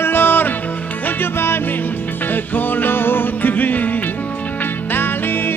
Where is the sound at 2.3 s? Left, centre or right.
Left.